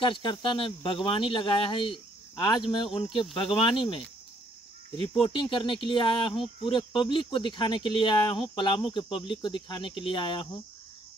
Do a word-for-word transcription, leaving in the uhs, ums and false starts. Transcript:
कार्यकर्ता ने बागवानी लगाया है। आज मैं उनके बागवानी में रिपोर्टिंग करने के लिए आया हूँ, पूरे पब्लिक को दिखाने के लिए आया हूँ, पलामू के पब्लिक को दिखाने के लिए आया हूँ।